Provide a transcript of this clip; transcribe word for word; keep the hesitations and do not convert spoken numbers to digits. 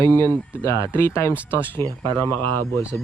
Yun yung three times toss niya para makahabol sa.